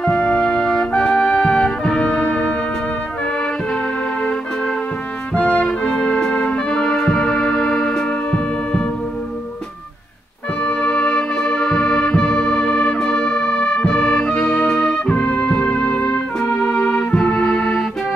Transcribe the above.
(no speech)